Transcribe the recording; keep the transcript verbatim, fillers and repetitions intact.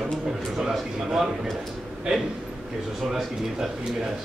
Pero eso son las quinientas primeras. ¿Eh? Que eso son las quinientas primeras.